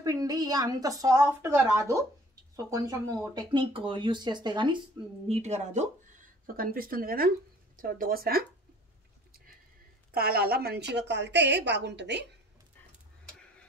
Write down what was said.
పిండి అంత సాఫ్ట్గా రాదు. సో కొంచెము టెక్నిక్ యూస్ చేస్తే కానీ నీట్గా రాదు. సో కనిపిస్తుంది కదా. సో దోశ కాలాల మంచిగా కాలితే బాగుంటుంది.